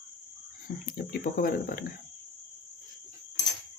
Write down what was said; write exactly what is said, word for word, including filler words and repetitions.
எப்படி புகை வருது பாருங்கள்.